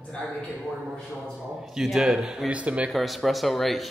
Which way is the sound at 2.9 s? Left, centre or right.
Centre.